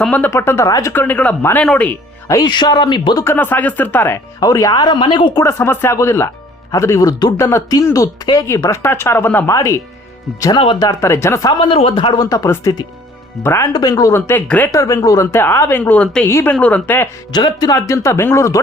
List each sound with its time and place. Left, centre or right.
0.0 s speech: centre
11.6 s speech: left